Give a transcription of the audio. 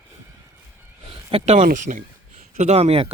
একটা মানুষ নাই, শুধু আমি একা।